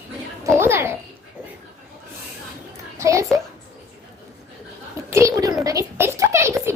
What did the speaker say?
പോകുന്നതാണ്. ഇത്തിരി കൂടി ഉള്ളൂ. എനിക്കൊക്കെ ഇത്.